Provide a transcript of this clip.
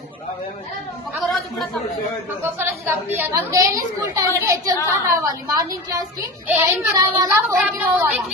ఒక్కరోజు కూడా. ఒక్కొక్క రోజు తప్పి. మాకు daily school time కి హెచ్ఎం సార్ రావాలి. మార్నింగ్ క్లాస్ కి 9 కి రావాలా, 4 కి పోవాలా.